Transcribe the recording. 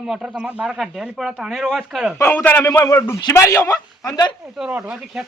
Motor તમારે બહાર કાઢેલી પડે, તાણે રોજ કરે. પણ હું તારે અમે મોય ડૂબકી મારી આમાં અંદર. એ તો રોઢવાથી ખેંચ.